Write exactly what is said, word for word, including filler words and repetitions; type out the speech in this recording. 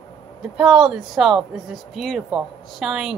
The palette itself is this beautiful, shiny.